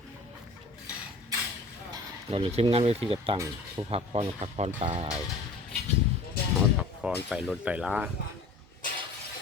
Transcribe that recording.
ตอนนี้ทีมงานเวทีก็ตั้ง ผู้พักผ่อนก็พักผ่อนไป เอาพักผ่อนไปรถไปลา